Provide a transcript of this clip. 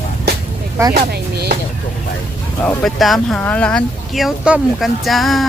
ไปครับ เราไปตามหาร้านเกี๊ยวต้มกันจ้า